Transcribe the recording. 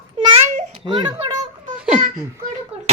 ನಾನ್ ಕೊಡು ಕೊಡು ಪಪ್ಪ, ಕೊಡು ಕೊಡು.